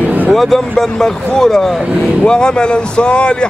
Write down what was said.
وذنبا مغفورا وعملا صالحا.